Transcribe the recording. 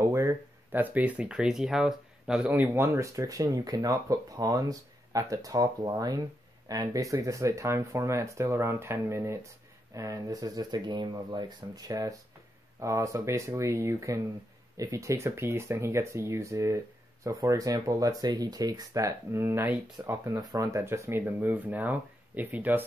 Nowhere. That's basically Crazyhouse. Now there's only one restriction: you cannot put pawns at the top line. And basically this is a timed format, it's still around 10 minutes, and this is just a game of like some chess. So basically you can, if he takes a piece, then he gets to use it. So for example, let's say he takes that knight up in the front that just made the move now. If he does